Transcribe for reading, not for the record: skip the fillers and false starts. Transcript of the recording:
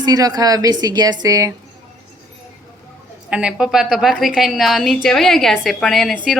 શીરો ખાવા બેસી ગયા છે અને પપ્પા તો ભાખરી ખાઈને નીચે વયા ગયા છે, પણ એને શીરો.